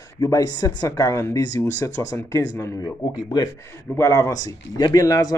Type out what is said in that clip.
Yo bay 742 07 75 nan New York. Ok, brèf, nou pral avanse. Ebyen la.